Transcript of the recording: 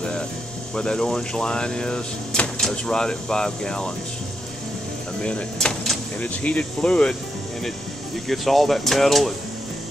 That where that orange line is, that's right at 5 gallons a minute. And it's heated fluid, and it gets all that metal and